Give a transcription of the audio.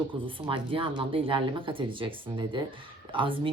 Dokuzlusu maddi anlamda ilerleme kat edeceksin dedi. Azmin.